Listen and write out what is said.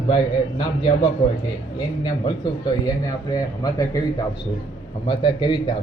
ભાઈ નામ જે અબક હોય છે એને મળતું તો એને આપણે સમાચાર કેવી રીતે આપશું, સમાચાર કેવી રીતે?